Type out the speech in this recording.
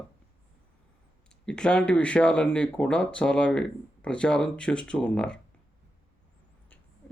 ఇట్లాంటి విషయాలన్నీ కూడా చాలా ప్రచారం చేస్తూ ఉన్నారు.